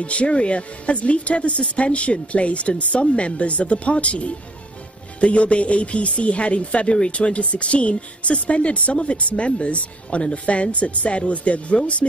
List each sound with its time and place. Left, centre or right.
0.0 s speech: left